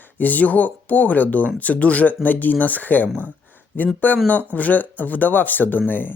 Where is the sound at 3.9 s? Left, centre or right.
Left.